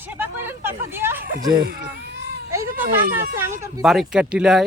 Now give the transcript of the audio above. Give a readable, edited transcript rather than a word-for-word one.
যে বারিক্কা টিলায়।